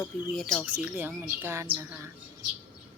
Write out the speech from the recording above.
ปีเวียดอกสีเหลืองเหมือนกันนะคะ